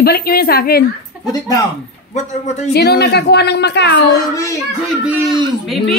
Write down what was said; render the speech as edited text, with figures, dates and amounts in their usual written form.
Ibalik nyo yun sa akin. Put it down. What are you doing? Sino nakakuha ng Macau? Wait, wait, JB! Baby!